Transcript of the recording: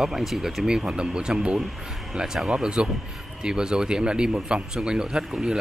Anh chị của chúng mình khoảng tầm 440 là trả góp được rồi. Thì vừa rồi thì em đã đi một vòng xung quanh nội thất cũng như là.